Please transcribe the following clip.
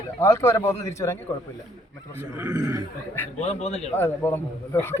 ആൾക്ക് വരെ ബോധം തിരിച്ചു വരാമെങ്കിൽ കുഴപ്പമില്ല, മറ്റു പ്രശ്നങ്ങളൊന്നും. ബോധം പോകുന്നില്ലേ? അതെ, ബോധം പോകുന്നല്ലോ.